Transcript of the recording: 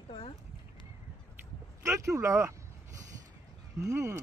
¡Qué chulada!